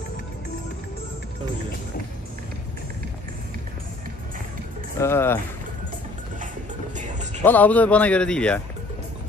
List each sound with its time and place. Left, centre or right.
4.9 s speech: centre
7.0 s music: right
7.4 s a man's voice: centre